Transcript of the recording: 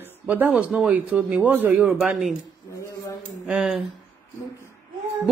But that was not what you told me. What's your Yoruba name? My Yoruba name. Bukky.